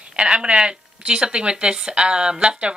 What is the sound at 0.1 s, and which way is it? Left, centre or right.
A woman's voice, right.